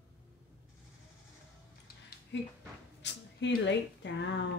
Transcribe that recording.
He laid down.